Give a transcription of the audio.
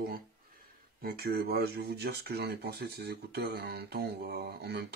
Hein. Donc je vais vous dire ce que j'en ai pensé de ces écouteurs et en même temps on va en même temps.